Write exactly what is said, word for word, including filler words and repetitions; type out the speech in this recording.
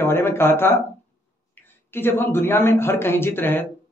बारे में कहा था कि जब हम दुनिया में हर कहीं जीत रहे।